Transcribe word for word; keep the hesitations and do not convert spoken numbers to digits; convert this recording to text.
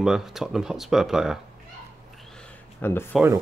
Tottenham Hotspur player. And the final